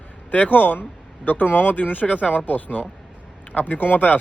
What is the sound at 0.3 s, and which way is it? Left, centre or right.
Speech, left.